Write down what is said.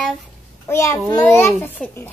We have Maleficent.